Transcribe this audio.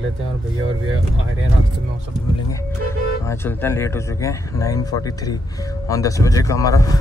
लेते हैं और भैया और भैया आ रहे हैं रास्ते में, वो सब मिलेंगे। हाँ चलते हैं, लेट हो चुके हैं, 9:43 और 10 बजे का हमारा।